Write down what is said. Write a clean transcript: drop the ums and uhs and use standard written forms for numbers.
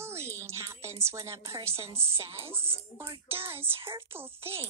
Bullying happens when a person says or does hurtful things.